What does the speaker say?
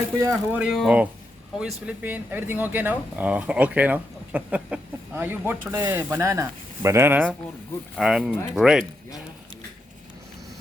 Hi Kuya, how are you? Oh. How is Philippines? Everything okay now? Okay, no? You bought today banana. Banana For good. And bread. Yeah.